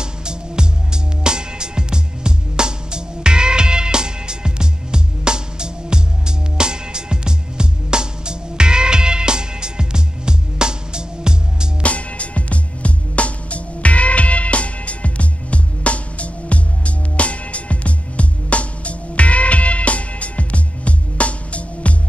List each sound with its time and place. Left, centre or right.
0.0 s music: right
11.8 s music: left